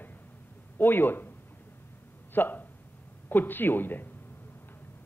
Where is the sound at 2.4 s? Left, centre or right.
Left.